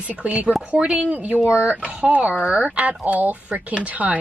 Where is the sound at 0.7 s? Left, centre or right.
Centre.